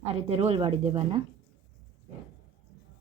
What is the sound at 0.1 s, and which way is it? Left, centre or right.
Speech, right.